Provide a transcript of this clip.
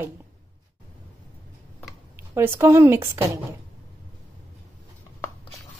और इसको हम मिक्स करेंगे।